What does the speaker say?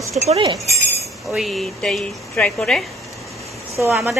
কষ্ট করে ওইটাই ট্রাই করে। তো আমাদের।